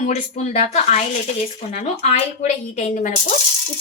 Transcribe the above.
3 స్పూన్ల దాకా ఆయిల్ అయితే వేసుకున్నాను. ఆయిల్ కూడా హీట్ అయింది మనకు.